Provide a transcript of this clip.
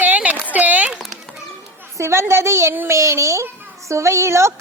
Next. சிவந்தது என் மேனி சுவையிலோ.